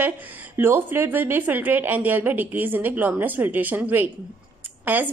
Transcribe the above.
Low fluid will be filtrate and there will be decrease in the glomerular filtration rate. As